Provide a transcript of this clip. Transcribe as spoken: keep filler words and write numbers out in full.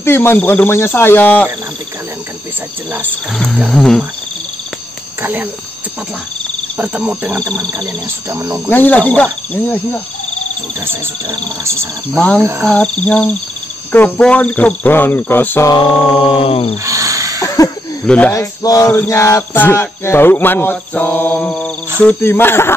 Timan bukan rumahnya saya. Ya, nanti kalian kan bisa jelaskan di dalam rumah. Kalian cepatlah bertemu dengan teman kalian yang sudah menunggu. Nyanyi lagi enggak? Nyanyi lagi enggak? Sudah, saya sudah merasa sangat bangga. Mangkat yang kebon kebon kosong. Lelah. Eksplor nyata bau man. Pocong. Sutiman.